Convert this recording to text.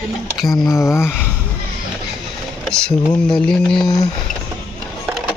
Canadá. Segunda línea.